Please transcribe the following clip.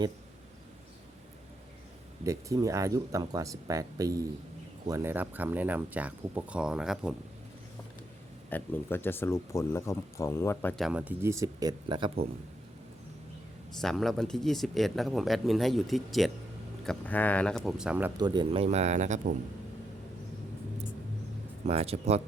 เด็กที่มีอายุต่ำกว่า 18 ปี ควรได้รับคำแนะนำจากผู้ปกครองนะครับผม แอดมินก็จะสรุปผลนะครับของงวดประจำวันที่ 21 นะครับผม สำหรับวันที่ 21 นะครับผมแอดมินให้อยู่ที่ 7 กับ 5 นะครับผมสำหรับตัวเด่นไม่มานะครับผม มาเฉพาะ